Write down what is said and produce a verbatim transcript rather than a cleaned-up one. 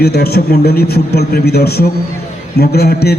প্রিয় দর্শক মণ্ডলী, ফুটবল প্রেমী দর্শক, মগরাহাটের।